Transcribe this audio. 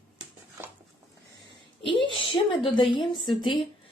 І ще ми додаємо сюди.